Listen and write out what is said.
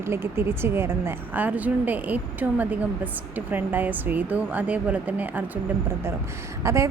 വീട്ടിലേക്ക് തിരിച്ചു കയറുന്ന അർജുന്റെ ഏറ്റവും അധികം ബെസ്റ്റ് ഫ്രണ്ടായ ശ്രീതുവും അതേപോലെ തന്നെ അർജുന്റെ ബ്രദറും. അതായത്.